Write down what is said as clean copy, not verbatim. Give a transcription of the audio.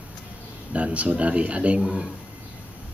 Dan saudari. Ada yang